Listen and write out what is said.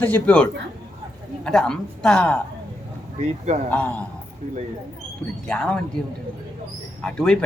చెప్పేవాడు. అంటే అంత డీప్గా ఫీల్ అయ్యే. ఇప్పుడు ధ్యానం అంటే ఏమిటండి? అటువైపు.